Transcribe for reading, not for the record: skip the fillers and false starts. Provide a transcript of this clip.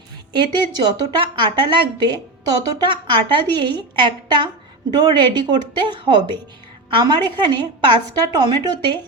এতে যতটা আটা লাগবে ততটা আটা দিয়েই একটা do ready করতে হবে। আমার এখানে 5টা টমেটোতে